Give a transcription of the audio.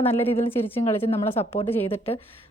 നല്ല രീതിയിൽ ചിരിച്ചും കളിച്ചും നമ്മളെ സപ്പോർട്ട് ചെയ്തിട്ട്.